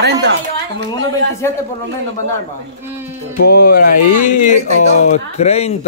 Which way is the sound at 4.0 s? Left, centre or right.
Left.